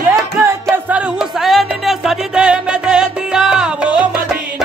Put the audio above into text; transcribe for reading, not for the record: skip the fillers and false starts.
देख के सर हुसैन ने सजदे में दे दिया वो मदीना।